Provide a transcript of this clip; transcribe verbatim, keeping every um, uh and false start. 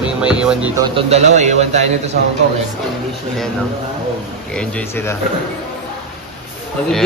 Yung may iwan dito. Itong dalawa, iwan tayo nito sa Hong Kong eh. Ayan, no. Enjoy sila.